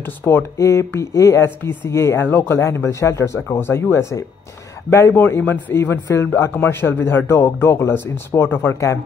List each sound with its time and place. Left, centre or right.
0.0 s speech: left
0.6 s speech: left